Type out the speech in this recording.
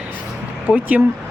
Потім.